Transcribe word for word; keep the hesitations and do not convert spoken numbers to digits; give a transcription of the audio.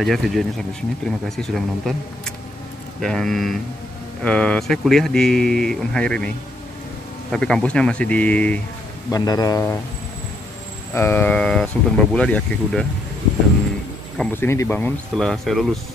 Aja video ini sampai sini. Terima kasih sudah menonton. Dan uh, saya kuliah di Unkhair ini, tapi kampusnya masih di Bandara uh, Sultan Babullah di Akehuda. Dan kampus ini dibangun setelah saya lulus.